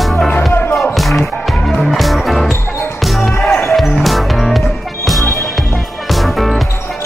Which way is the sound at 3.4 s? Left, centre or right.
Left.